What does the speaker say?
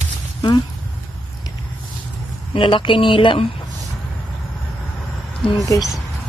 Lalaki nila. Ayan, guys.